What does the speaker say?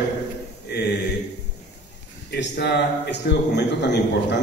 Este documento tan importante.